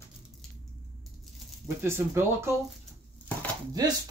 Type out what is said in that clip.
With this umbilical, this